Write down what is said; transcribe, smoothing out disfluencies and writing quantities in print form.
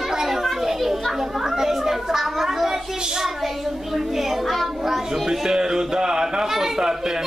Jupiterul, da, n-a fost atent.